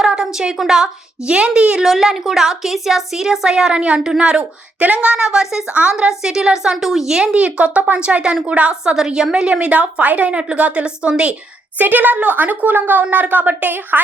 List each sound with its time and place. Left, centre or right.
0.0 s a sound: centre
0.5 s a woman's voice: centre
1.8 s a woman's voice: centre; by 8.7 s right
8.7 s a woman's voice: centre
11.8 s a woman's voice: right